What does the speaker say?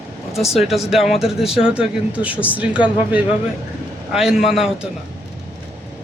অথচ এটা যদি আমাদের দেশে হতো কিন্তু সুশৃঙ্খলভাবে এইভাবে আইন মানা হতো না।